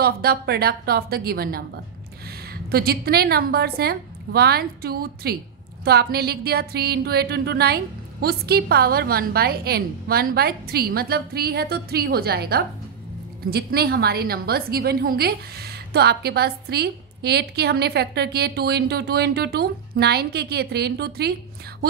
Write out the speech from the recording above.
Of the product of the given number. तो जितने numbers हैं 1 2 3, तो आपने लिख दिया 3 into 8 into 9, उसकी power 1 by n, 1 by 3, मतलब 3 है तो 3 हो जाएगा। जितने हमारे नंबर्स गिवन होंगे तो आपके पास 3, 8 के हमने फैक्टर किए 2 into 2 into 2, 9 के किए 3 इंटू 3।